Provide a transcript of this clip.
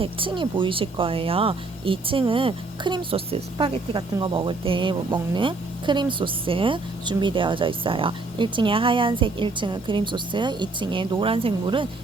층이 보이실 거예요. 2층은 크림 소스, 스파게티 같은 거 먹을 때 먹는 크림 소스 준비되어져 있어요. 1층에 하얀색 1층은 크림 소스, 2층에 노란색 물은